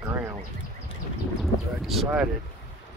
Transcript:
Ground. But I decided.